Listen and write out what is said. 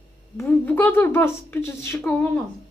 Bu kadar basit bir şık olamaz.